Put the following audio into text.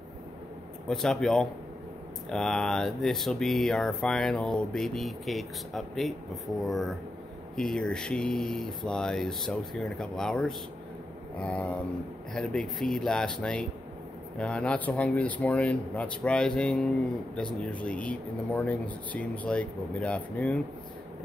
What's up, y'all? This will be our final Babycakes update before he or she flies south here in a couple hours. Had a big feed last night. Not so hungry this morning, not surprising. Doesn't usually eat in the mornings, it seems like, about mid-afternoon.